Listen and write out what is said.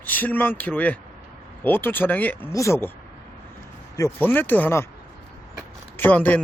7만 킬로에 오토 차량이 무사고, 요 본네트 하나 교환되어.